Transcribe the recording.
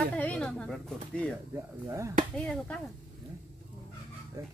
Se vino, comprar tortilla. Ya. Sí, de su casa.